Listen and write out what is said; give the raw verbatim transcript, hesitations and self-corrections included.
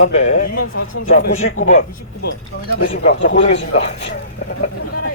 이만 사천삼백. 자, 구십구 번. 구십구 번. 됐습니까? 자, 고생했습니다.